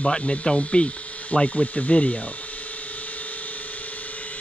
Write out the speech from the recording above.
Button, it don't beep like with the video.